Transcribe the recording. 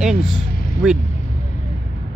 Ends with.